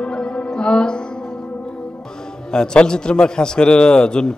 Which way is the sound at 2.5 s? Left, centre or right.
Centre.